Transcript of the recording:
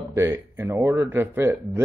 Update. In order to fit